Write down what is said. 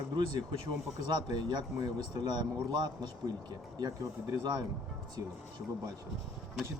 Друзі, хочу вам показати, як ми виставляємо орлат на шпильки, як його підрізаємо в цілому, щоб ви бачили. Значить,